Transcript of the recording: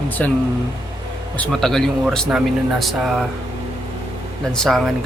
Minsan, mas matagal yung oras namin na nasa lansangan.